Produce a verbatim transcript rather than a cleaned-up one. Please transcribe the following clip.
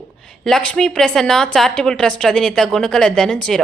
Lakshmi Prasanna charitable trust అధినేత గుణకల ధనంజయరావు.